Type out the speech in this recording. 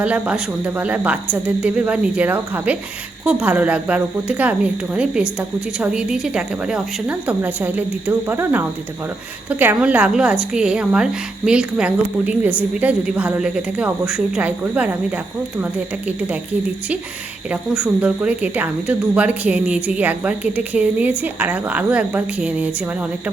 বা সন্ধ্যাবেলায় বাচ্চাদের দেবে বা নিজেরাও খাবে, খুব ভালো লাগবে। আর ওপর থেকে আমি একটুখানি পেস্তা কুচি ছড়িয়ে দিয়েছি, এটা একেবারে অপশনাল, তোমরা চাইলে দিতেও পারো নাও দিতে পারো। তো কেমন লাগলো আজকে এই আমার milk mango pudding রেসিপিটা? যদি ভালো লেগে থাকে অবশ্যই ট্রাই করবে। আর আমি দেখো তোমাদের এটা কেটে দেখিয়ে দিচ্ছি, এরকম সুন্দর করে কেটে আমি তো দুবার খেয়ে নিয়েছি, একবার কেটে খেয়ে নিয়েছি আর আরও একবার খেয়ে নিয়েছি, মানে অনেকটা।